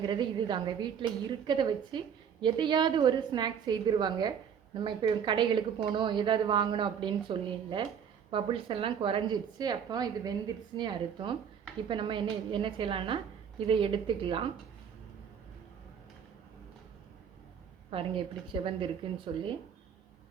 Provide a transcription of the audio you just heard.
இதுதாங்க. வீட்டில் இருக்கிறத வச்சு எதையாவது ஒரு ஸ்நாக்ஸ் செய்திருவாங்க. நம்ம இப்போ கடைகளுக்கு போகணும், ஏதாவது வாங்கணும் அப்படின்னு சொல்லி இல்லை. பபுள்ஸ் எல்லாம் குறைஞ்சிருச்சு. அப்போ இது வெந்துருச்சுன்னு அர்த்தம். இப்போ நம்ம என்ன செய்யலாம்னா இதை எடுத்துக்கலாம். பாருங்கள் எப்படி செவந்திருக்குன்னு சொல்லி.